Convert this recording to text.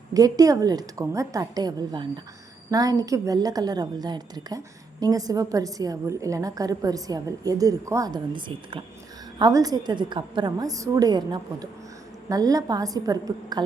கெட்டி அவல் எடுத்துக்கோங்க, தட்டை அவல் வேண்டாம். நான் இன்றைக்கி வெள்ளை கலர் அவல் தான் எடுத்திருக்கேன். நீங்கள் சிவப்பரிசி அவல் இல்லைன்னா கருப்பரிசி அவல் எது இருக்கோ அதை வந்து சேர்த்துக்கலாம். அவல் சேர்த்ததுக்கு அப்புறமா சூடு ஏறினா போதும். நல்லா பாசிப்பருப்பு.